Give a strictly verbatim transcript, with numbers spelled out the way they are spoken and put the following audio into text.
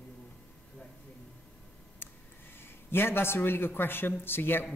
You're collecting? Yeah, that's a really good question. So yeah,